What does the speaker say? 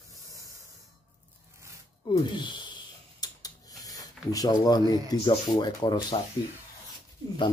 Insya Allah nih 30 ekor sapi.